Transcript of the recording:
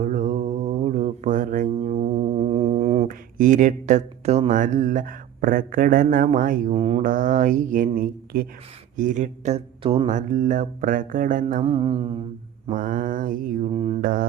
അവളോട് പറഞ്ഞു. ഇരുട്ടത്തു നല്ല പ്രകടനമായുണ്ടായി എനിക്ക്, ഇരുട്ടത്തു നല്ല പ്രകടനം മായുണ്ടായി.